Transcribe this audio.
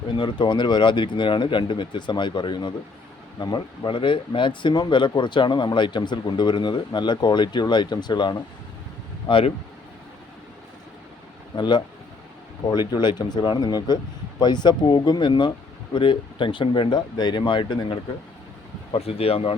എന്നൊരു തോന്നൽ വരാതിരിക്കുന്നതിനാണ് രണ്ടും വ്യത്യസ്തമായി പറയുന്നത്. നമ്മൾ വളരെ മാക്സിമം വില കുറച്ചാണ് നമ്മൾ ഐറ്റംസിൽ കൊണ്ടുവരുന്നത്. നല്ല ക്വാളിറ്റിയുള്ള ഐറ്റംസുകളാണ്. ആരും നല്ല ക്വാളിറ്റിയുള്ള ഐറ്റംസുകളാണ്. നിങ്ങൾക്ക് പൈസ പോകും എന്ന ഒരു ടെൻഷൻ വേണ്ട, ധൈര്യമായിട്ട് നിങ്ങൾക്ക് പർച്ചേസ് ചെയ്യാവുന്നതാണ്.